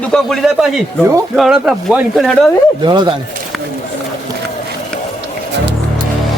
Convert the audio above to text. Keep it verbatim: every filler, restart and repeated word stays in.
દુકાન ખુલી જાય પાછી. એવું? લ્યો, હેડો પેલા ભુવા નીકળ હેડો હવે. લેવડો તાણી.